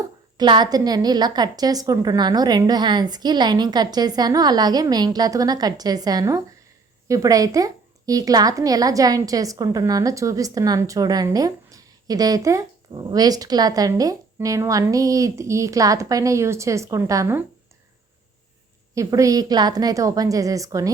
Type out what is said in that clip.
Cloth నేను ఇలా cut చేసుకుంటున్నాను. రెండు హ్యాండ్స్కి లైనింగ్ కట్ చేశాను, అలాగే మెయిన్ క్లాత్ కూడా కట్ చేశాను. ఇప్పుడైతే ఈ క్లాత్ని ఎలా జాయింట్ చేసుకుంటున్నానో చూపిస్తున్నాను చూడండి. ఇదైతే వేస్ట్ క్లాత్ అండి. నేను అన్నీ ఈ క్లాత్ పైన యూజ్ చేసుకుంటాను. ఇప్పుడు ఈ క్లాత్ని అయితే ఓపెన్ చేసేసుకొని.